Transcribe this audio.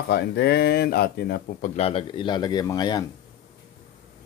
And then, atin na po ilalagay ang mga yan.